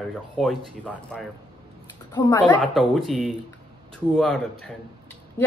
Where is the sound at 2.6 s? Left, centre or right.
Centre.